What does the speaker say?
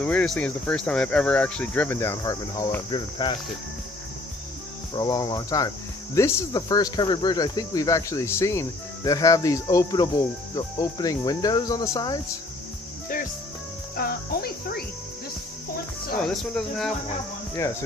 The weirdest thing is the first time I've ever actually driven down Hartman Hollow. I've driven past it for a long, long time. This is the first covered bridge I think we've actually seen that have these opening windows on the sides. There's only three. This fourth side. Oh, this one doesn't have one. Yeah, so